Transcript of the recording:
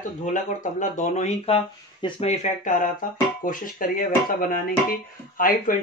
तो ढोलक और तबला दोनों ही का इसमें इफेक्ट आ रहा था। कोशिश करिए वैसा बनाने की।